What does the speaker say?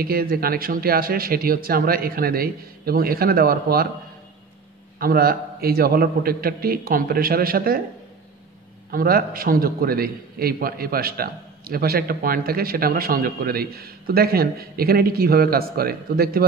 থেকে যে কানেকশনটি আসে সেটি হচ্ছে আমরা এখানে দেই, এবং এখানে দেওয়ার পর আমরা এই যে ওভারলোড প্রোটেক্টরটি কম্প্রেসারের সাথে আমরা সংযোগ করে দেই। এই পাশটা, এ পাশে একটা পয়েন্ট থাকে, সেটা আমরা সংযোগ করে দেই। তো দেখেন এখানে এটি কিভাবে কাজ করে। তো দেখতে